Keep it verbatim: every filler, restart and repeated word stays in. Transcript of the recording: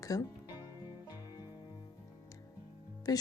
Bakın. Ve